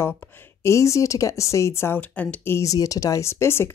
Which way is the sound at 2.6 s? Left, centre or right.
Left.